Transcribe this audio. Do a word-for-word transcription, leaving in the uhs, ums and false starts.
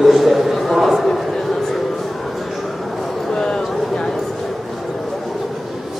Kuh und Geiss.